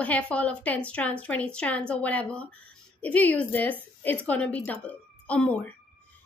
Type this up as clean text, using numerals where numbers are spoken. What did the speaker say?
Hair fall of 10 strands, 20 strands or whatever. If you use this, it's gonna be double or more.